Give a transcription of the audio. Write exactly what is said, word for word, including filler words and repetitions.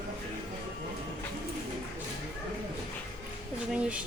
Мені.